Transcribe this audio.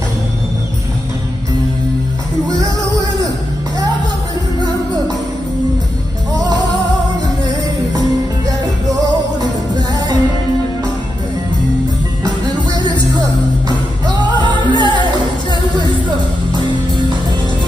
Will the winner ever remember all the names that are golden back? And with his cup of knowledge and wisdom.